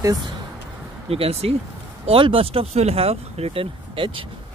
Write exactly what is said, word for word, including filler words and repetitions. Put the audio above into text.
Is you can see all bus stops will have written H.